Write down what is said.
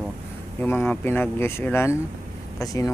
Yung mga pinag-usulan kasi.